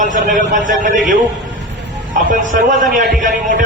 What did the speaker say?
मंचर नगरपंचायतमध्ये घेऊ. आपण सर्वजण या ठिकाणी मोठ्या.